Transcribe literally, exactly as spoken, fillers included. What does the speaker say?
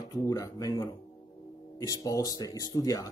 Natura vengono esposte e studiate.